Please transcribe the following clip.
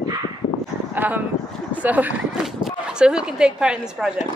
So who can take part in this project?